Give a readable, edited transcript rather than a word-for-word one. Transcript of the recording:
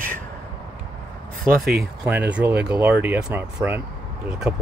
Fluffy plant is really a Gaillardia from out front. There's a couple